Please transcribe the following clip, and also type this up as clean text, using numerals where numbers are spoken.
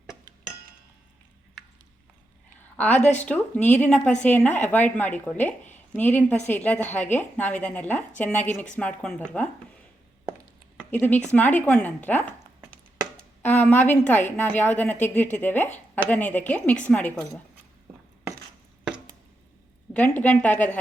ಆದಷ್ಟು ನೀರಿನ ಪಸೆಯನ್ನು ಅವಾಯ್ಡ್ ಮಾಡಿಕೊಳ್ಳಿ. ನೀರಿನ ಪಸೆ ಇಲ್ಲದ ಹಾಗೆ ನಾವಿದನ್ನೆಲ್ಲ ಚೆನ್ನಾಗಿ ಮಿಕ್ಸ್ ಮಾಡ್ಕೊಂಡು ಬರುವ. ಇದು ಮಿಕ್ಸ್ ಮಾಡಿಕೊಂಡ ನಂತರ ಮಾವಿನಕಾಯಿ ನಾವು ಯಾವುದನ್ನು ತೆಗೆದಿಟ್ಟಿದ್ದೇವೆ ಅದನ್ನು ಇದಕ್ಕೆ ಮಿಕ್ಸ್ ಮಾಡಿಕೊಳ್ಳುವ. ಗಂಟು ಗಂಟಾಗದ.